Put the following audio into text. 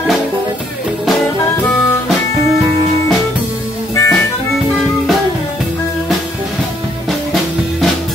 (no speech)